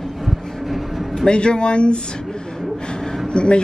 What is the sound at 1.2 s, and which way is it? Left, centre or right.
Speech, left.